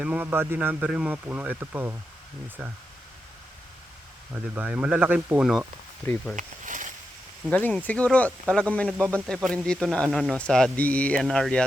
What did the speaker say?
Yung mga body number yung mga puno. Ito po, oh, yung isa. O, diba? Yung malalaking puno, trippers. Ang galing. Siguro talagang may nagbabantay pa rin dito na ano, no, sa DENR yata.